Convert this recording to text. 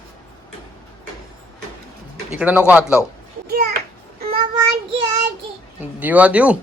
इकडे नको हात लावू. दिवा देऊ.